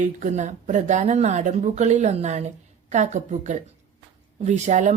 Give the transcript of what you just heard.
ഉപയോഗിക്കുന്ന പ്രധാന നാടൻ പൂക്കളിലൊന്നാണ് കാക്കപ്പൂക്കൾ. വിശാലമായ.